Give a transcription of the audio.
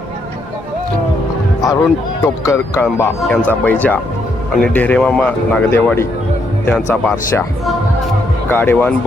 अरुण टोपकर कळंबा यांचा बैजा आणि ढेरेमामा नागदेवाडी यांचा बारशा. गाडेवान.